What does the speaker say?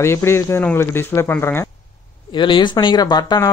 அது எப்படி இருக்குதுன்னு உங்களுக்கு டிஸ்பிளே பண்ணுறேங்க. இதில் யூஸ் பண்ணிக்கிற பட்டனோ.